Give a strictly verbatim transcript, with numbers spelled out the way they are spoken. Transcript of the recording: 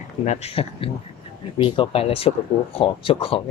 นัด วิ่งเข้าไปแล้วชกกับกูของชกของ.